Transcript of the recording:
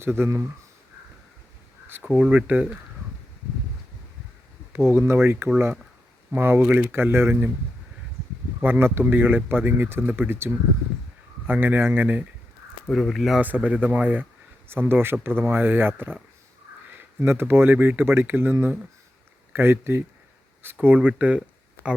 നിന്നും സ്കൂൾ വിട്ട് പോകുന്ന വഴിക്കുള്ള മാവുകളിൽ കല്ലെറിഞ്ഞും വർണ്ണത്തുമ്പികളെ പതുങ്ങിച്ചെന്ന് പിടിച്ചും അങ്ങനെ അങ്ങനെ ഒരു ഉല്ലാസഭരിതമായ സന്തോഷപ്രദമായ യാത്ര. ഇന്നത്തെ പോലെ വീട്ടുപടിക്കൽ നിന്ന് കയറ്റി സ്കൂൾ വിട്ട്.